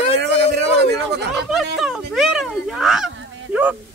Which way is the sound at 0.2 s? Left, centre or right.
Right.